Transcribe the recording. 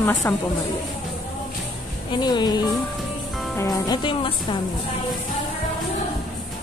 Mask ang pumalit. Anyway, ayan. Ito yung mask namin.